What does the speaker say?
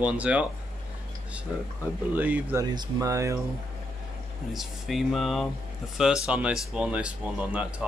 Ones out. So I believe that is male, that is female. The first time they spawned on that